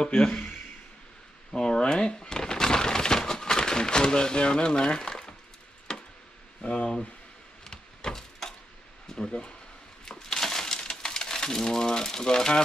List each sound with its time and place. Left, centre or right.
0.2 s speech: left
1.5 s a sound: centre
6.6 s speech: left
7.6 s a sound: centre
9.0 s speech: centre
10.1 s crushing: centre